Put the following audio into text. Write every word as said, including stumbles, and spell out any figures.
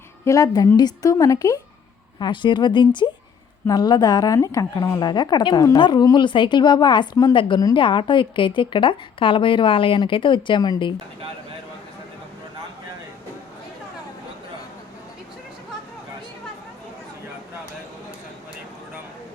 ఇలా దండిస్తూ మనకి ఆశీర్వదించి నల్ల దారాన్ని కంకణంలాగా కడతారు. ఉన్న రూములు సైకిల్ బాబా ఆశ్రమం దగ్గర నుండి ఆటో ఎక్కైతే ఇక్కడ కాలభైరవ ఆలయానికి అయితే వచ్చామండి. काल भैरव के नाम क्या है? गोत्र। यात्रा भैरव दर्शन परिपूर्णम।